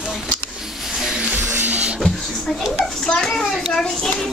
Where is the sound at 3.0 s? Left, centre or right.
Centre.